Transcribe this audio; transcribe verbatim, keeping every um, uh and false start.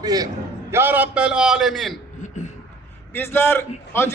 Ya Rabbel Alemin. Bizler Hacı